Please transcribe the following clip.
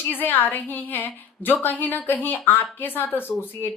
चीजें आ रही हैं जो कहीं ना कहीं आपके साथ एसोसिएट।